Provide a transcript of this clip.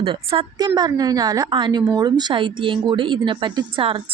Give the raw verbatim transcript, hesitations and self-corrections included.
സത്യം പറഞ്ഞു കഴിഞ്ഞാൽ അനുമോളും ശൈത്യയും കൂടി ഇതിനെപ്പറ്റി ചർച്ച.